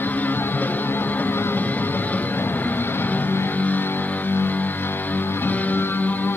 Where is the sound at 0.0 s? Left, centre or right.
Left.